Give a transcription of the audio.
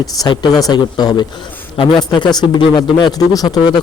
সাইটটা যাচাই করতে হবে। আমি আপনাকে আজকে ভিডিওর মাধ্যমে এতটুকু সতর্কতা।